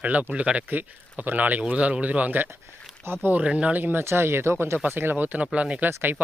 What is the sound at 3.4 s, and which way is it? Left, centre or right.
Speech, centre.